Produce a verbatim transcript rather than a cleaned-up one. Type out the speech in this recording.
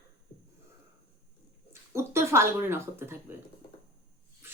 উত্তর ফাল্গুনী নক্ষত্রে থাকবে।